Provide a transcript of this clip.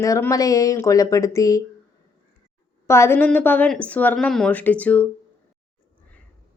നിർമ്മലയെയും കൊലപ്പെടുത്തി. 11 പവൻ സ്വർണം മോഷ്ടിച്ചു.